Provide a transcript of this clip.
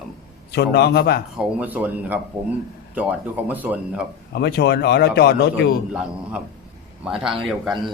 ชนน้องเขาป่ะ เขามาชนครับ ผมจอดอยู่เขามาชนครับ เอามาชนอ๋อเราจอดรถอยู่ หลังครับ มาทางเดียวกัน